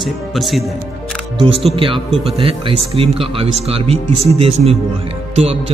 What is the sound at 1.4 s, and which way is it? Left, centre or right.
A man's voice, centre.